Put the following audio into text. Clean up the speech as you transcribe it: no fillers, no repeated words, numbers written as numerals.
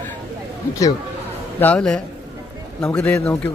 Thank you. രാവിലെ നമുക്കിത് നോക്കി.